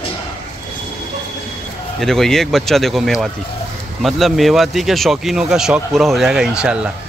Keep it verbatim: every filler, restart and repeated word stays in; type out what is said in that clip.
ये देखो, ये एक बच्चा देखो मेवाती, मतलब मेवाती के शौकीनों का शौक पूरा हो जाएगा इंशाल्लाह।